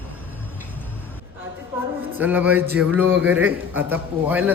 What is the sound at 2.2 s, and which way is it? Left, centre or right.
A man's voice, centre.